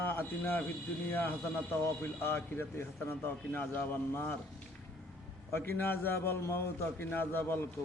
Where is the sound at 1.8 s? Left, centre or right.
Left.